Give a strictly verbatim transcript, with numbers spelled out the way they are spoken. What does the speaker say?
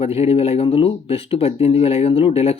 పదిహేడు వేల ఐదు వందలు, బెస్ట్ పద్దెనిమిది వేల ఐదు వందలు, డీలక్స్.